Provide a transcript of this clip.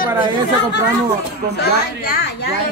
Para eso compramos. Ya.